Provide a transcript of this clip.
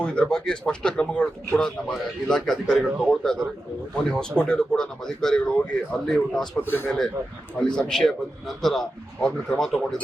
ಇದ್ರ ಬಗ್ಗೆ ಸ್ಪಷ್ಟ ಕ್ರಮಗಳು ಕೂಡ ನಮ್ಮ ಇಲಾಖೆ ಅಧಿಕಾರಿಗಳು ತಗೊಳ್ತಾ ಇದ್ದಾರೆ. ಮೊನ್ನೆ ಹೊಸಕೋಟೆಯಲ್ಲೂ ಕೂಡ ನಮ್ಮ ಅಧಿಕಾರಿಗಳು ಹೋಗಿ ಅಲ್ಲಿ ಒಂದು ಆಸ್ಪತ್ರೆ ಮೇಲೆ ಅಲ್ಲಿ ಸಂಶಯ ಬಂದ ನಂತರ ಅವ್ರ ಮೇಲೆ ಕ್ರಮ ತಗೊಂಡಿದ್ದಾರೆ.